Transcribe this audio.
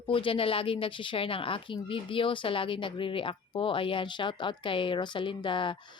Po dyan na laging nagsishare ng aking video, sa laging nagre-react po. Ayan, shout out kay Rosalinda.